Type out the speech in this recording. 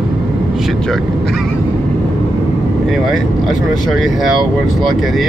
Shit joke. Anyway, I just want to show you what it's like out here.